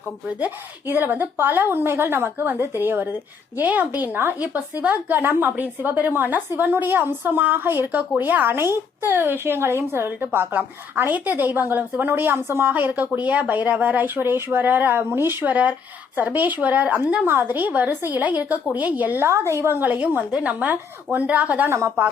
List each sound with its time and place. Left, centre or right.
0.3 s a woman's voice: centre
19.3 s a woman's voice: right
19.8 s a woman's voice: centre
21.7 s a woman's voice: right